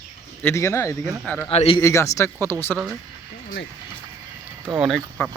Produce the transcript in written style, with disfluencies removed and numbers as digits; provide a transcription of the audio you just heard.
এদিকে না, এদিকে না। আর আর এই গাছটা কত বছর হবে? অনেক। তো অনেক।